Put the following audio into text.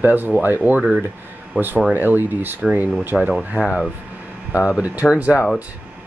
Bezel I ordered was for an LED screen, which I don't have. But it turns out